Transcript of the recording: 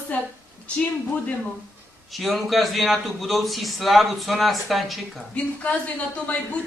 Чим будемо? Či on ukazuje na tu budoucí slávu, co nás tam čeká. Він вказує на ту майбутню.